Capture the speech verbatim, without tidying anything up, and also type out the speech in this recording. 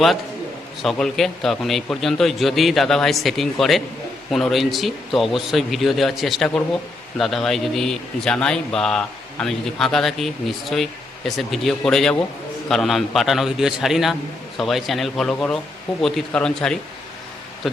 ধন্যবাদ সকলকে। তো এখন এই পর্যন্তই। যদি দাদাভাই সেটিং করে পনেরো ইঞ্চি, তো অবশ্যই ভিডিও দেওয়ার চেষ্টা করব। দাদাভাই যদি জানাই বা আমি যদি ফাঁকা থাকি, নিশ্চয়ই এসে ভিডিও করে যাব, কারণ আমি পাঠানো ভিডিও ছাড়ি না। সবাই চ্যানেল ফলো করো, খুব অতীত কারণ ছাড়ি। তো।